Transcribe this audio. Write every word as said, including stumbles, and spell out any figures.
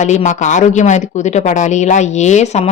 మాకు ఆరోగ్యం అనేది కుదుట పడాలి, ఇలా ఏ సమస్య.